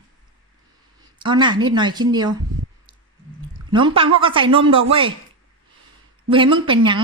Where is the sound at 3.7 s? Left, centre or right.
Centre.